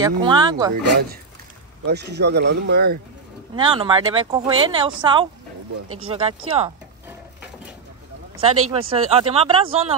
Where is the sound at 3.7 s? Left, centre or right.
Centre.